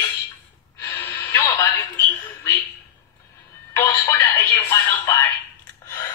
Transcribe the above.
Níwọ̀n bá bí mo ṣe mọ̀ pé, but ó dà, ẹ jẹ́ ń wá nọ́mbà rẹ̀.